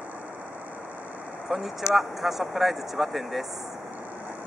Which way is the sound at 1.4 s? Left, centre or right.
Centre.